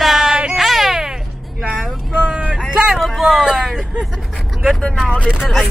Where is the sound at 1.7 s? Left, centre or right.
Centre.